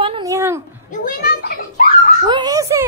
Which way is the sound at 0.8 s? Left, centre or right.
Left.